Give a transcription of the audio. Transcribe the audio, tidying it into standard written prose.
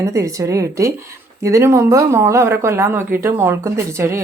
തിരിച്ചടി കിട്ടി. ഇതിനു മുമ്പ് മോൾ അവരെ കൊല്ലാൻ നോക്കിയിട്ട് മോൾക്കും തിരിച്ചടി.